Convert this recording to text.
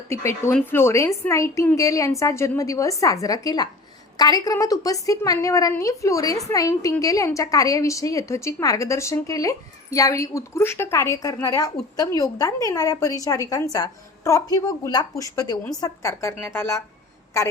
पेटवून Florence nightingale यांचा जन्मदिवस साजरा केला. कार्यक्रमात उपस्थित मान्यवरांनी फ्लोरेन्स नाईटिंगेल यांच्या कार्याविषयी यथोचित मार्गदर्शन केले. यावेळी उत्कृष्ट कार्य करणाऱ्या, उत्तम योगदान देणाऱ्या परिचारिकांचा ट्रॉफी व गुलाब पुष्प देऊन सत्कार करण्यात आला.